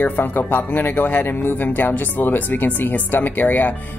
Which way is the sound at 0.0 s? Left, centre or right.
Left.